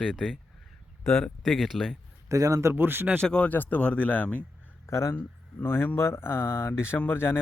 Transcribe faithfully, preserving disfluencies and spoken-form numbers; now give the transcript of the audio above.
येते, तर ते घेतलं आहे. त्याच्यानंतर बुरशीनाशकावर जास्त भर दिला आहे आम्ही, कारण नोव्हेंबर, डिसेंबर, जानेवारी.